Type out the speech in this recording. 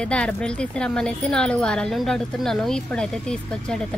దారబ్రలు తీసుకురమ్మనేసి 4 వారాల నుండి అడుగుతున్నాను, ఇప్పుడైతే తీసుకొచ్చాడు.